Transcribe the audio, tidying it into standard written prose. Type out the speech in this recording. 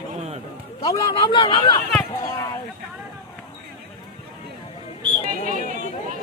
Raula.